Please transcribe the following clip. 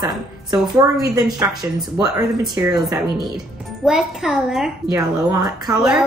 So before we read the instructions, what are the materials that we need? What color? Yellow color.